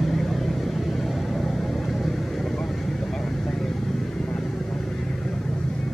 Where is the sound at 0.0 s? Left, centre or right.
Centre.